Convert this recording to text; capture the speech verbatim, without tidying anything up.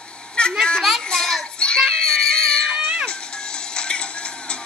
Knock, knock. Knock, knock.